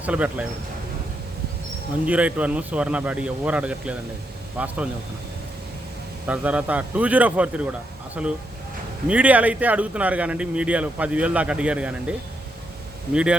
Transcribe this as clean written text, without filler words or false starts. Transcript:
అసలు పెట్టలే ఎవరు. 1081 సువర్ణ బ్యాడి ఎవరు అడగట్లేదండి, వాస్తవం చెబుతున్నాను. తర్వాత 2043 కూడా అసలు మీడియాలో అయితే అడుగుతున్నారు కానండి, మీడియాలో 10,000 దాకా అడిగారు కానండి, మీడియా.